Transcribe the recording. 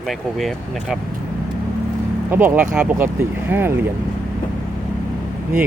ไมโครเวฟนะครับ เขาบอกราคาปกติ 5 เหรียญ นี่